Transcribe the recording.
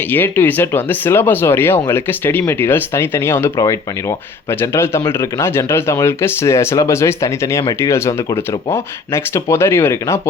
A to Z வந்து syllabus வரையாக உங்களுக்கு study materials தனித்தனியாக வந்து ப்ரொவைட் பண்ணிடுவோம். இப்போ ஜென்ரல் தமிழ் இருக்குன்னா ஜென்ரல் தமிழுக்கு சிலபஸ் வைஸ் தனித்தனியாக மெட்டீரியல்ஸ் வந்து கொடுத்துருப்போம். நெக்ஸ்ட் பொதறிவு இருக்குன்னா